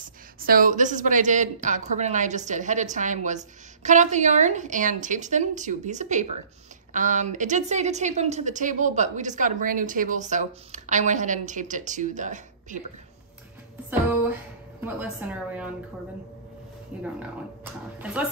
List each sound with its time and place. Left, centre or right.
0.0 s a woman's voice: right
14.8 s a woman's voice: centre
16.9 s a woman's voice: centre